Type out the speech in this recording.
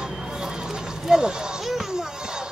ये लो।